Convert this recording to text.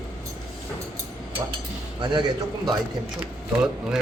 만약에 조금 더 아이템 너네.